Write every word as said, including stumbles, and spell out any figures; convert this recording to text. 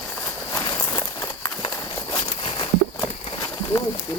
โอ้ย